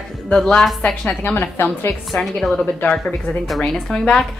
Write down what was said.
The last section I think I'm gonna film today because it's starting to get a little bit darker because I think the rain is coming back.